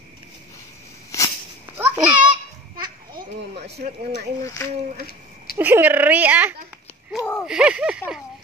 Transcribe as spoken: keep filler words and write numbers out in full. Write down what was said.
Oh, Mak Srut ngenain mata ah. Ngeri ah.